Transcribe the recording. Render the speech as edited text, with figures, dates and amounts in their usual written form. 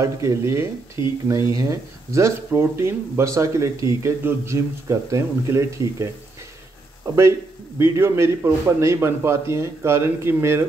के लिए ठीक नहीं है। जस्ट प्रोटीन वर्षा के लिए ठीक है, जो जिम्स करते हैं उनके लिए ठीक है। अब भाई वीडियो मेरी प्रॉपर नहीं बन पाती है, कारण कि मेरे।